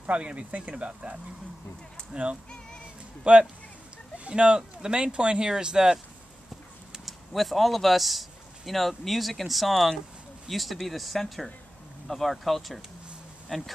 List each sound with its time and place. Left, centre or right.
0.0 s speech: right
2.1 s speech: centre
6.9 s speech: centre